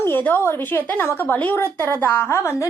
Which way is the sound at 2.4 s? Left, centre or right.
Left.